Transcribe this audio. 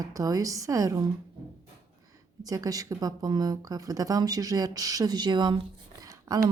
A to jest serum. Więc jakaś chyba pomyłka. Wydawało mi się, że ja trzy wzięłam, ale